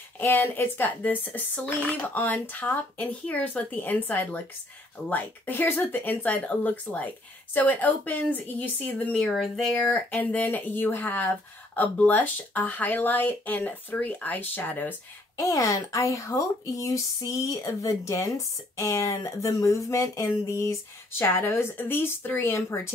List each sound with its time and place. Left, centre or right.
0.2 s speech: left
9.1 s speech: centre
9.8 s speech: left
15.3 s speech: left
21.2 s speech: left